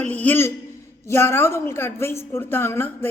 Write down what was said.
வழியில் யாராவது உங்களுக்கு அட்வைஸ் கொடுத்தாங்கன்னா.